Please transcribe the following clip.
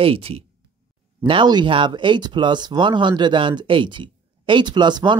80. Now we have 8 plus 180. 8 plus